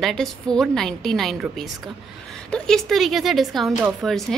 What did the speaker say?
That is 499 rupees का। तो इस तरीके से डिस्काउंट ऑफर्स हैं।